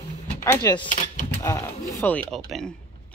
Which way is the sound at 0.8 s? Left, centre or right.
Left.